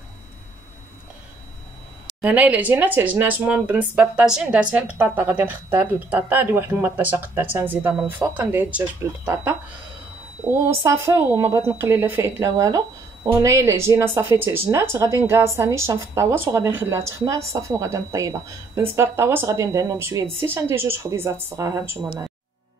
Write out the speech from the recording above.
هنايا العجينة تعجنات. المهم بالنسبة للطاجين دارتها البطاطا، غادي نخدها بالبطاطا. هذه واحد المطيشه قطعتها نزيدها من الفوق، ندير الدجاج بالبطاطا وصافي، وما بغيت نقلي لا فيه لا والو. وهنايا العجينة صافي تعجنات، غادي نقاصها نيشان في الطاوات وغادي نخليها تخمر صافي وغادي نطيبها. بالنسبة للطاوات غادي ندهنهم بشوية الزيت. عندي جوج خبيزات صغار، ها نتوما معايا.